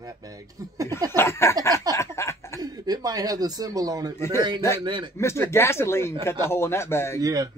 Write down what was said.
That bag. It might have the symbol on it, but there ain't nothing in it. Mr. Gasoline cut the hole in that bag. Yeah.